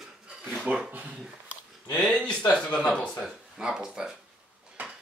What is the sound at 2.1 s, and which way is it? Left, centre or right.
Speech, centre.